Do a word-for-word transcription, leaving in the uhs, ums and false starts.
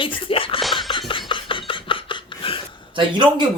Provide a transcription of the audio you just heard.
자, 이런 게.